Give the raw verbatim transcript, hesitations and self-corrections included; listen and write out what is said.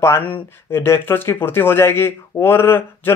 पानी डेक्सट्रोज की पूर्ति हो जाएगी और जो।